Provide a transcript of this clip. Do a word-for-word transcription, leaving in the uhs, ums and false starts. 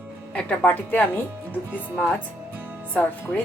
একটা বাটিতে আমি দু পিস মাছ সার্ভ করে।